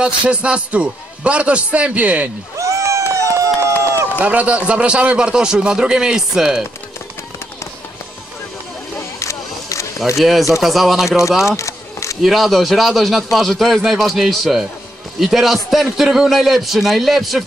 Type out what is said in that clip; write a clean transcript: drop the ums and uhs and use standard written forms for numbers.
Lat 16, Bartosz Stępień. Zapraszamy, Bartoszu, na drugie miejsce. Tak jest, okazała nagroda. I radość, radość na twarzy, to jest najważniejsze. I teraz ten, który był najlepszy, najlepszy w